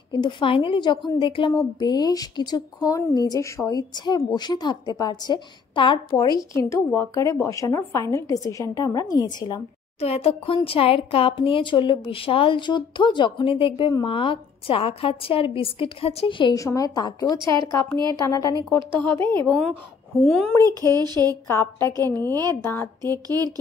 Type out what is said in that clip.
কিন্তু ফাইনালি যখন দেখলাম ও বেশ কিছুক্ষণ নিজের স্বইচ্ছায় বসে থাকতে পারছে, তারপরেই কিন্তু ওয়াকারে বসানোর ফাইনাল ডিসিশনটা আমরা নিয়েছিলাম। তো এতক্ষণ চায়ের কাপ নিয়ে চললো বিশাল যুদ্ধ। যখনই দেখবে মা চা খাচ্ছে আর বিস্কিট খাচ্ছে, সেই সময় তাকেও চায়ের কাপ নিয়ে টানাটানি করতে হবে এবং হুমড়ি খেয়ে সেই কাপটাকে নিয়ে দাঁত দিয়ে কির।